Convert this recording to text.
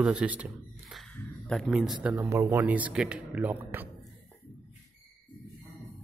The system. That means the number 1 is get locked.